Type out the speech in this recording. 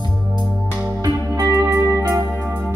(no speech)